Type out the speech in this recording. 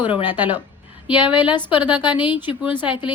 गौरवण्यात आलं. यावेळेला स्पर्धकांनी चिपळूण सायकलिंग.